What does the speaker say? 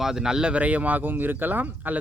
அது நல்ல விரயமாகவும் இருக்கலாம் அல்லது.